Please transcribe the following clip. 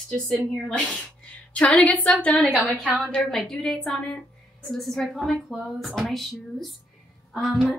Just sitting here like trying to get stuff done. I got my calendar, my due dates on it. So this is where I put all my clothes, all my shoes.